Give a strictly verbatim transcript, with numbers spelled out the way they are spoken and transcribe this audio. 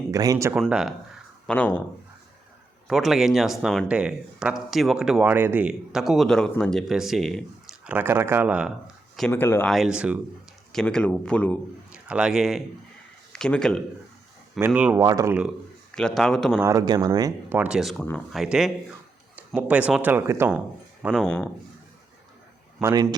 గ్రహించకుండా మనం టోటల్గా ఏం చేస్తున్నామంటే ప్రతి ఒక్కటి వాడేది తక్కువగా దొరుకుతుందని చెప్పేసి రకరకాల chemical oils, chemical ఉప్పులు, అలాగే కెమికల్ మినరల్ వాటర్లు ఇలా తాగుతూ మన ఆరోగ్యాన్ని మనమే పాడు చేసుకుంటున్నాం. అయితే ముప్పై సంవత్సరాల క్రితం మనం మన ఇంట్లో.